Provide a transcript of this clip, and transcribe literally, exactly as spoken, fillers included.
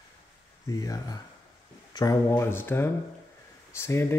The uh, drywall is done, sanding.